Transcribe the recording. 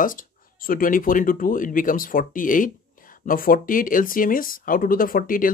So 24 into 2, it becomes 48. Now 48 LCM is, how to do the 48